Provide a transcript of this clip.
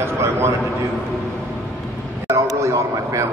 That's what I wanted to do. Really all to my family.